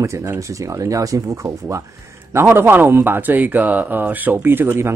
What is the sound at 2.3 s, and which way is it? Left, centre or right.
A man's voice, right.